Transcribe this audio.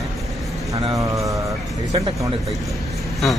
ನಾನು ರೀಸೆಂಟಾಗಿ ತೊಗೊಂಡಿದ್ದೆ ಬೈಕ್.